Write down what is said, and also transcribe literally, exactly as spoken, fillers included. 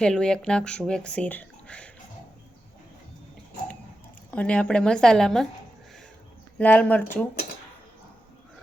એક નાખશું, એક શીર. અને આપણે મસાલામાં લાલ મરચું.